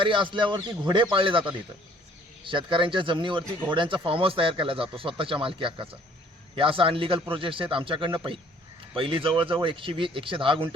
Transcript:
असल्यावरती घोडे पाळले जातात इथं. शेतकऱ्यांच्या जमिनीवरती घोड्यांचा फार्म हाऊस तयार केला जातो स्वतःच्या मालकी हक्काचा. हे असं अनलिगल प्रोजेक्ट्स आहेत. आमच्याकडनं पहिली जवळजवळ 120, 110 गुंठ.